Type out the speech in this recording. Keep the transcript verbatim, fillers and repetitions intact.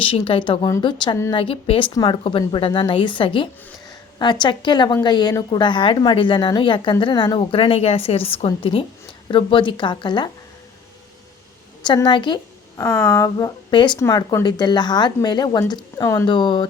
ಮೆಣಸಿನ್ಕಾಯಿ ತೊಗೊಂಡು ಚೆನ್ನಾಗಿ ಪೇಸ್ಟ್ ಮಾಡ್ಕೊಬಂದ್ಬಿಡೋಣ ನೈಸಾಗಿ. ಚಕ್ಕೆ ಲವಂಗ ಏನು ಕೂಡ ಆ್ಯಡ್ ಮಾಡಿಲ್ಲ ನಾನು, ಯಾಕಂದರೆ ನಾನು ಒಗ್ಗರಣೆಗೆ ಸೇರಿಸ್ಕೊತೀನಿ, ರುಬ್ಬೋದಿಕ್ಕೆ ಹಾಕಲ್ಲ. ಚೆನ್ನಾಗಿ ಪೇಸ್ಟ್ ಮಾಡ್ಕೊಂಡಿದ್ದೆಲ್ಲ ಆದಮೇಲೆ ಒಂದು ಒಂದು.